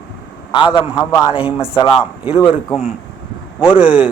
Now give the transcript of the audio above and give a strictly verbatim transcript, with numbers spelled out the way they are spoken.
ஆதம் ஹவ்வா அலைஹிஸ்ஸலாம் இருவருக்கும் ஒரு.